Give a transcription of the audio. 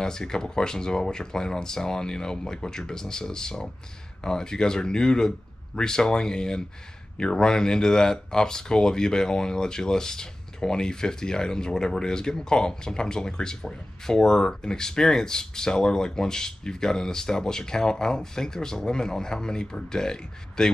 Ask you a couple questions about what you're planning on selling, you know, like what your business is. So if you guys are new to reselling and you're running into that obstacle of eBay only lets you list 20, 50 items or whatever it is, give them a call. Sometimes they'll increase it for you. For an experienced seller, like once you've got an established account, I don't think there's a limit on how many per day. They